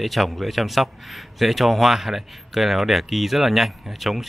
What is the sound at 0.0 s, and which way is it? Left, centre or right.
Speech, centre.